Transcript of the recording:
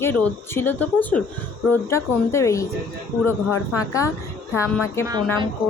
রোদ ছিল তো প্রচুর, রোদটা কমতে বেরিয়েছে, পুরো ঘর ফাঁকা। ঠাম্মাকে প্রণাম।